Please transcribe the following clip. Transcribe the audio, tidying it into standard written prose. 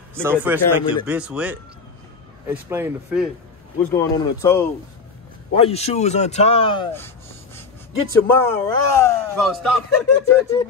So fresh, make your bitch wet. Explain the fit. What's going on in the toes? Why your shoes untied? Get your mind right. Bro, stop fucking touching me.